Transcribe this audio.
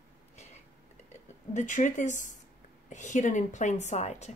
The truth is hidden in plain sight.